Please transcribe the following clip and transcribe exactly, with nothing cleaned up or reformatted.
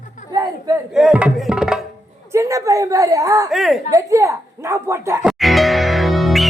பேரு பேரு. பேரு பேரு. சின்ன பையன் பேரு ஏய். வெற்றியா நான் போட்டேன்.